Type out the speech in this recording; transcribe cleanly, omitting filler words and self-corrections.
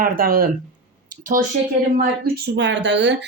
Bardağı toz şekerim var. 3 su bardağı.